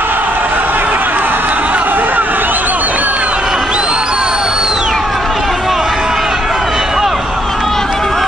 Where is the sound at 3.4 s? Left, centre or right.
Centre.